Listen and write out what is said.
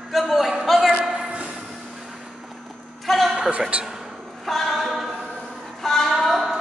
Good boy. Over. Tunnel. Perfect. Tunnel. Tunnel.